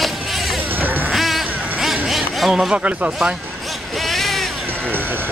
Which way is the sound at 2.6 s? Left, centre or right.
Right.